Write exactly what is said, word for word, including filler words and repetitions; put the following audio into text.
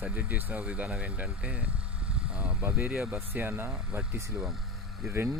Suggest చేసిన విధానం ఏంటంటే బవేరియా బస్సియానా, వర్టిసిలియం ఈ రెండు.